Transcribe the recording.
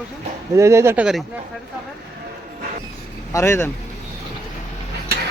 এই যে একটা গাড়ি আর হয়ে যান।